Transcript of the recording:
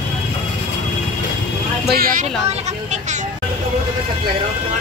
भैया खिला।